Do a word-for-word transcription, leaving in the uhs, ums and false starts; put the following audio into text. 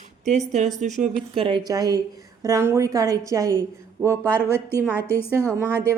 ते स्थळ सुशोभित करायचे आहे, रांगोळी काढायची आहे व पार्वती मातेसह महादेव.